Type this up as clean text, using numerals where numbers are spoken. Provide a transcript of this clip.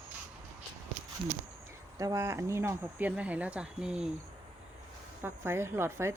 แต่ว่าอันนี้น้องเขาเปลี่ยนไว้ให้แล้วจ้ะนี่ ปลั๊กไฟหลอดไฟ